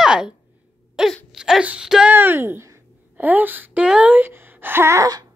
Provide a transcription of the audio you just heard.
It's scary. It's scary, huh?